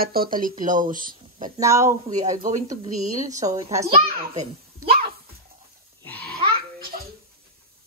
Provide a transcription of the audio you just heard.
Totally closed. But now we are going to grill, so it has to be open. Yes!